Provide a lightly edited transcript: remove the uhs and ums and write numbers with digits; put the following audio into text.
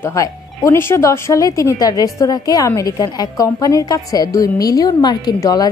হয়। 1910 সালে তিনি তার রেস্তোরাঁকে আমেরিকান এক কোম্পানির কাছে 2 মিলিয়ন মার্কিন ডলার।